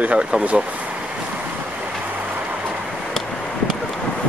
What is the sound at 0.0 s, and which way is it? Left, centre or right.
Speech, right.